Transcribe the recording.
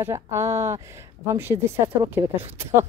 Каже, а вам 60 років? Я кажу, так.